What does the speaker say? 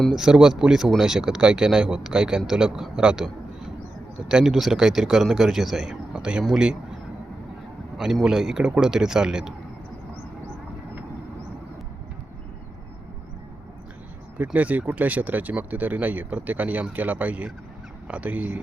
सर्वच पोलीस होऊ नाही शकत, काही काही नाही होत, काही काहींचं लक राहतं. तर त्यांनी दुसरं काहीतरी करणं गरजेचं आहे. आता ह्या मुली आणि मुलं इकडं कुठंतरी चाललेत. फिटनेस ही कुठल्याही क्षेत्राची मक्तेदारी नाही आहे, प्रत्येकाने व्यायाम केला पाहिजे. आता ही.